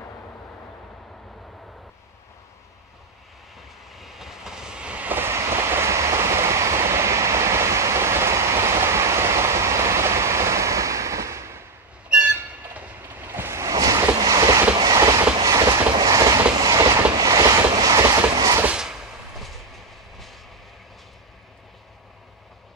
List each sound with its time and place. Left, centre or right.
3.9 s train: centre; by 11.6 s right
12.1 s a sound: centre
13.2 s waves: right
14.8 s train: right